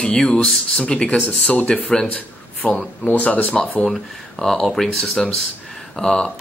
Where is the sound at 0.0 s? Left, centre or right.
Centre.